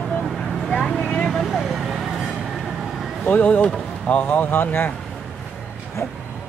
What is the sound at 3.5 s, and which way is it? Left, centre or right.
Speech, left.